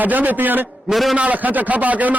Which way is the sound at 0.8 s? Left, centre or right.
Centre.